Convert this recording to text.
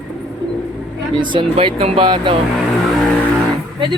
Minsan bait ng bata oh. Pwede.